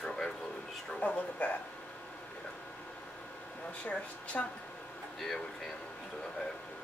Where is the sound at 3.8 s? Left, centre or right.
Left.